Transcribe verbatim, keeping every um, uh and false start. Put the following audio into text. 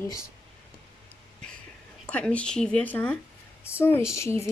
Quite mischievous, huh? So mischievous.